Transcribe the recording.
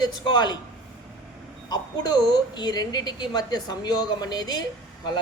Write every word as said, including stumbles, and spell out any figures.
తెచ్చుకోవాలి. అప్పుడు ఈ రెండిటికి మధ్య సంయోగం అనేది.